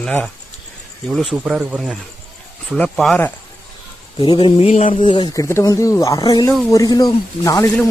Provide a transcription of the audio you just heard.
எவ்வளோ சூப்பராக இருக்கு பாருங்க. ஃபுல்லாக பாறை, பெரிய பெரிய மீன்லாம் இருந்தது. கிட்டத்தட்ட வந்து அரை kilo, 1 kilo, 4 kilo.